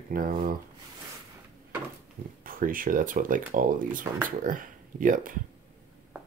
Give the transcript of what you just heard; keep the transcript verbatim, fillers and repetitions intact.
No. I'm pretty sure that's what like all of these ones were. Yep.